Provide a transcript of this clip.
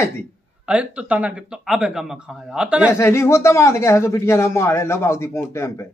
थी। अरे तो तनक तो अबे गम खा रहा तनक। ऐसे नहीं होता दमाद के है तो बिटिया ना मारे लबाउती पहुंच टाइम पे।